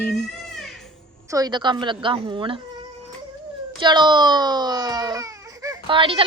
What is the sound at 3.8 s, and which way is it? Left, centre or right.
Speech, centre.